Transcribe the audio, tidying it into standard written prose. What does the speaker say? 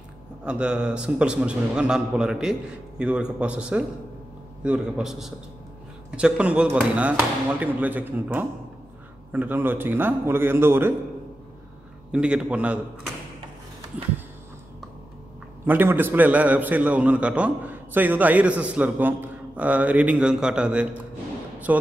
அந்த சிம்பிள்ஸ் மாதிரி சொல்லியிருப்பாங்க, நான் போலாரிட்டி. இது ஒரு கெப்பாசிட்டர்ஸு, இது ஒரு கெப்பாசிட்டர்ஸு. செக் பண்ணும்போது பார்த்தீங்கன்னா மல்டிமீட்டரில் செக் பண்ணுறோம். ரெண்டு டெர்மில் வச்சிங்கன்னா உங்களுக்கு எந்த ஒரு இண்டிகேட் பண்ணாது. மல்டிமீட்டர் டிஸ்பிளேல லெஃப்ட் சைடில் ஒன்றுன்னு காட்டும். ஸோ இது வந்து ஹை ரெசிஸ்டில் இருக்கும், ரீடிங் எதுவும் காட்டாது. ஸோ.